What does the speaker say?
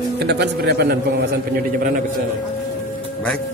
Ke depan seperti apa dan pengawasan penyu di Jembrana khususnya? Baik.